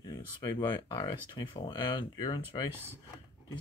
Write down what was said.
Speedway RS 24-hour endurance race.